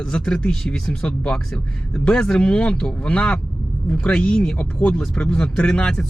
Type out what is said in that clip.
За 3800 баксів. Без ремонту вона в Україні обходилась приблизно 13.